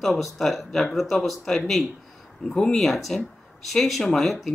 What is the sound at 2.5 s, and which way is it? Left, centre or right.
Speech, centre.